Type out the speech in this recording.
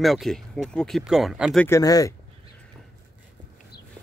Milky. We'll keep going. I'm thinking hay.